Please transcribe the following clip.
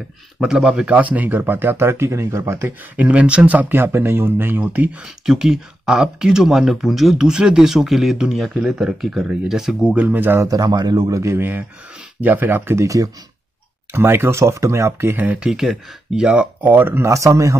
मतलब आप विकास नहीं कर पाते, आप तरक्की नहीं कर पाते, इन्वेंशंस आपके यहाँ पे नहीं होती, क्योंकि आपकी जो मानव पूंजी है दूसरे देशों के लिए, दुनिया के लिए तरक्की कर रही है। जैसे गूगल में ज्यादातर हमारे लोग लगे हुए हैं, या फिर आपके देखिए माइक्रोसॉफ्ट में आपके हैं, ठीक है, या और नासा में।